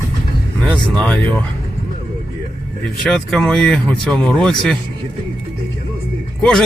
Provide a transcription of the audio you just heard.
Не знаю. Дівчатка мої у цьому році. Кожен